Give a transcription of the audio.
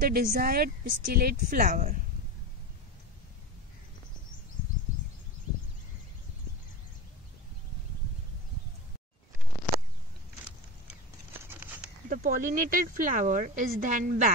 The desired pistillate flower. The pollinated flower is then